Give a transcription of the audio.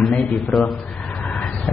ទេពីព្រោះ។